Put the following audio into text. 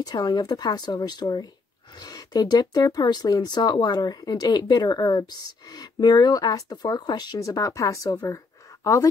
Retelling of the Passover story. They dipped their parsley in salt water and ate bitter herbs. Muriel asked the four questions about Passover. All the